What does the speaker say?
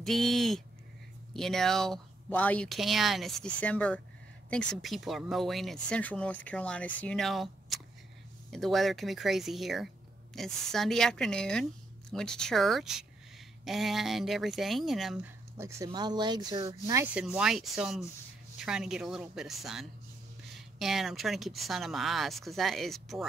D, you know, while you can. It's December. I think some people are mowing in central North Carolina, so you know the weather can be crazy here. It's Sunday afternoon. Went to church and everything, and I'm, like I said, my legs are nice and white, so I'm trying to get a little bit of sun. And I'm trying to keep the sun on my eyes because that is bright.